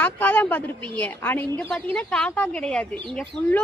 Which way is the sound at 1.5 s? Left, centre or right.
Centre.